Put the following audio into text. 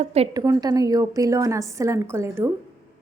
పెట్టుకుంటాను యూపీలో అని అస్సలు అనుకోలేదు.